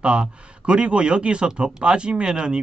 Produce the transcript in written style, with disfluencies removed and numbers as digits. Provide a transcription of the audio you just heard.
그리고 여기서 더 빠지면은.